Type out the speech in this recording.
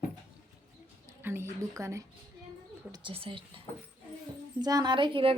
आणि ही दुकान आहे पुढच्या साईडला. जाणार आहे की.